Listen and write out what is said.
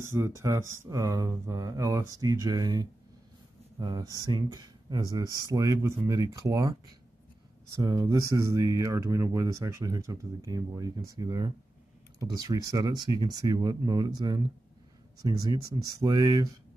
This is a test of LSDJ sync as a slave with a MIDI clock. So this is the Arduino board that's actually hooked up to the Game Boy, you can see there. I'll just reset it so you can see what mode it's in. So you can see it's in slave.